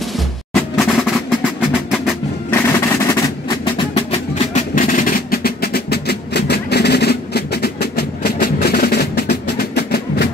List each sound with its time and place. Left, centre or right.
0.5 s music: centre; by 10.2 s left